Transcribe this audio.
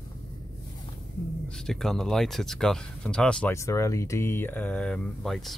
Stick on the lights. It's got fantastic lights. They're LED lights.